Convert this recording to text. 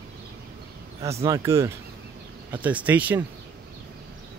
That's not good. At the station.